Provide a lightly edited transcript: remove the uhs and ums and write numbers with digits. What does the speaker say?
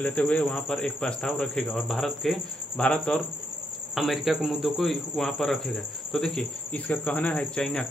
लेते हुए वहाँ पर एक प्रस्ताव रखेगा और भारत और अमेरिका के मुद्दों को वहाँ पर रखेगा। तो देखिए, इसका कहना है चाइना।